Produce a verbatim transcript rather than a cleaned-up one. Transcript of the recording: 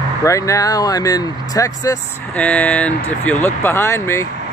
Right now I'm in Texas, and if you look behind me,